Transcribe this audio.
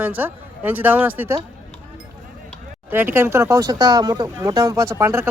यांची दावण असते इथं. तर या ठिकाणी मित्रांनो पाहू शकता, मोठ्या मोठ्या मापाचा पांढरा.